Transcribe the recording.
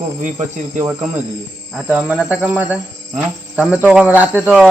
20-25 રૂપિયા હોય કમાઈ લઈએ. હા, તો અમે નતા કમાતા? હા. તમે તો આમ રાતે તો.